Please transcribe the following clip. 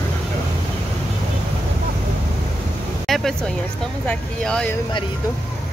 É, pessoinha, estamos aqui, ó, eu e marido.